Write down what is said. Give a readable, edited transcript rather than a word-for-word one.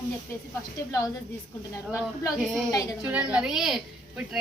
అని చెప్పేసి first blouses తీసుకుంటున్నారు. వర్క్ బ్లౌజెస్ ఉంటాయి కదా మన చూడండి దగ్గర. మరి ఇప్పుడు.